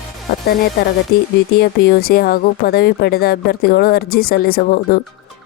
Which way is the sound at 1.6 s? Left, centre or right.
Left.